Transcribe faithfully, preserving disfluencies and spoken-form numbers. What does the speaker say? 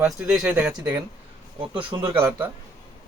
ফার্স্টে দিয়ে শাড়ি দেখাচ্ছি, দেখেন কত সুন্দর কালারটা।